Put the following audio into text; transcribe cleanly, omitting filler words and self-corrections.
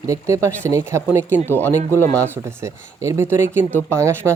দেখতে পাচ্ছেন এই খাপনে কিন্তু অনেকগুলো মাছ উঠেছে। এর ভিতরে কিন্তু পাঙাশ মাছ।